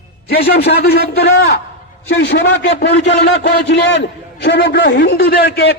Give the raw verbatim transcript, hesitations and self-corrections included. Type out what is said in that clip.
যেসব সাধু সন্তরা সেই সভাকে পরিচালনা করেছিলেন, সমগ্র হিন্দুদেরকে।